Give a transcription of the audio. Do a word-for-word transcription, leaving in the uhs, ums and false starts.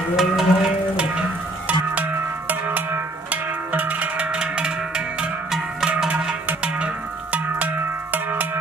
(no speech)